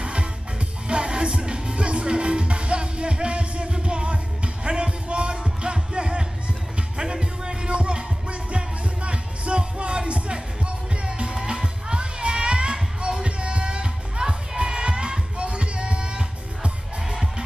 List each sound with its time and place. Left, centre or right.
0.0 s music: right